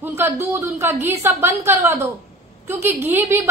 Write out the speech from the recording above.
उनका दूध, उनका घी सब बंद करवा दो, क्योंकि घी भी।